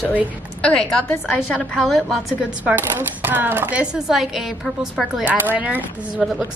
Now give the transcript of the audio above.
Okay, got this eyeshadow palette, lots of good sparkles. This is like a purple sparkly eyeliner. This is what it looks